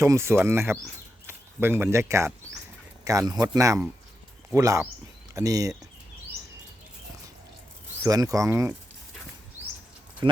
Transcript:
ชมสวนนะครับ เบิ่งบรรยากาศ การหดน้ำ กุหลาบ อันนี้ สวนของ